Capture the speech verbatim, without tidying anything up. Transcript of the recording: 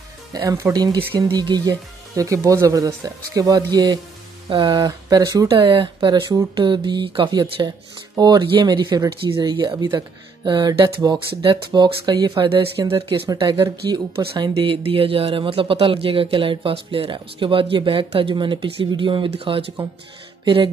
M fourteen की skin दी गई है जो कि बहुत ज़बरदस्त है। उसके बाद ये पैराशूट आया है, पैराशूट भी काफ़ी अच्छा है। और ये मेरी फेवरेट चीज़ रही है अभी तक, death box. Death box का ये फ़ायदा है इसके अंदर कि इसमें टाइगर की ऊपर साइन दे दिया जा रहा है, मतलब पता लग जाएगा कि light pass player है। उसके बाद ये बैग था जो मैंने पिछली वीडियो में भी दिखा चुका हूँ। फिर एक।